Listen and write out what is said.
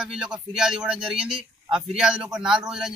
వీళ్ళు ఒక ఫిర్యాదు ఇవ్వడం జరిగింది. ఆ ఫిర్యాదులో ఒక 4 రోజులు.